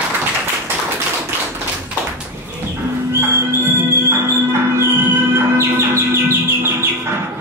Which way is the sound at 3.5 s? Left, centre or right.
Right.